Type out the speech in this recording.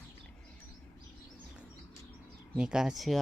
นี่ก็เชื่อ